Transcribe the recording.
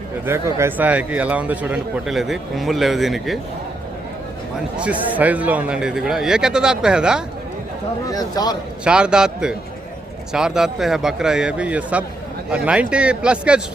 देखो कैसा है कि ఎలా ఉందో చూడండి పొట్టేలు. ఇది కొమ్ములు లేవు దీనికి, మంచి సైజులో ఉందండి ఇది కూడా. ఏ కెత్త दांत पे है दा? चार दांत, चार दांत पे है बकरा ये भी। ये सब 90 प्लस के।